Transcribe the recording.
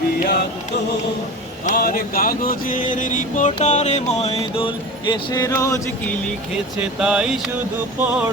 আঁকতো। আর কাগজের রিপোর্টারে ময়দুল এসে রোজ কি লিখেছে তাই শুধু পড়।